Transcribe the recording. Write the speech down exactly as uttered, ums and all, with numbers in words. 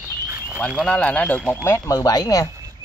Hoành của nó là nó được một mét mười bảy nha.